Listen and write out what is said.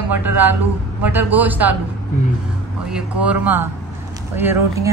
मटर आलू, मटर गोश्त आलू, और ये कोरमा, और ये रोटियां।